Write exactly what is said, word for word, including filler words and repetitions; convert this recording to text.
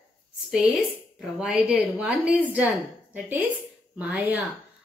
Space provided. One is done. That is Maya.